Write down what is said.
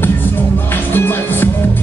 So lost, the life is hard.